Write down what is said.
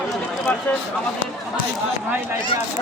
দেখতে পাচ্ছেন আমাদের ভাই লাইভে আছে।